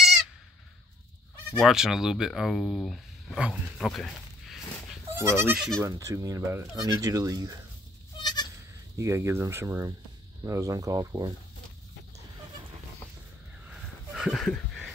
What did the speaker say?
Watching a little bit. Oh, okay. Well, at least she wasn't too mean about it. I need you to leave. You gotta give them some room. That was uncalled for.